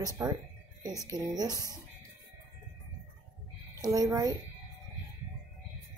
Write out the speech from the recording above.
Hardest part is getting this to lay right.